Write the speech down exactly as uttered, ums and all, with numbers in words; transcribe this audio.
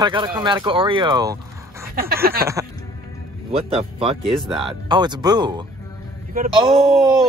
I got a Chromatica Oreo. What the fuck is that? Oh, it's Boo. You got a Oh!